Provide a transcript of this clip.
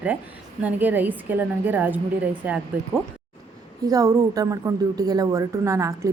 ನನಗೆ ರೈಸ್ಗೆಲ್ಲ ನನಗೆ ರಾಜಮುಡಿ ರೈಸೇ ಆಗಬೇಕು. ಈಗ ಅವರು ಊಟ ಮಾಡ್ಕೊಂಡು ಡ್ಯೂಟಿಗೆಲ್ಲ ಹೊರಟರು. ನಾನು.